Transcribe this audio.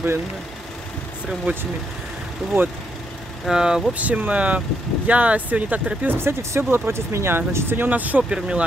Блин, с рабочими. Вот. В общем, я сегодня так торопилась. Кстати, все было против меня. Значит, сегодня у нас шопер.